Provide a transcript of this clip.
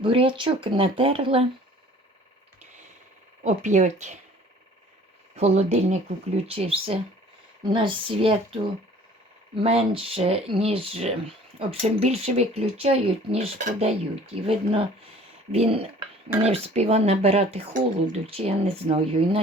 Бурячок натерла, опять холодильник включився. На світу менше, ніж, в общем, більше виключають, ніж подають. І видно, він не вспівав набирати холоду, чи я не знаю. І